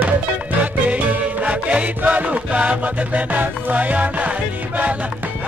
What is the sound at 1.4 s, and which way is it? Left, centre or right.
Music, right.